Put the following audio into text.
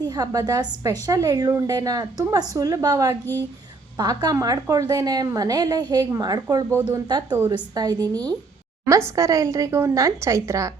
ಹಬ್ಬದ ಸ್ಪೆಷಲ್ ಎಳ್ಳುಂಡೆನ ತುಂಬ ಸುಲಭವಾಗಿ ಪಾಕ ಮಾಡ್ಕೊಳ್ದೇನೆ ಮನೆಯಲ್ಲೇ ಹೇಗೆ ಮಾಡ್ಕೊಳ್ಬೋದು ಅಂತ ತೋರಿಸ್ತಾ ಇದ್ದೀನಿ. ನಮಸ್ಕಾರ ಎಲ್ರಿಗೂ, ನಾನು ಚೈತ್ರ.